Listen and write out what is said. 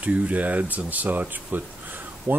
doodads and such, but one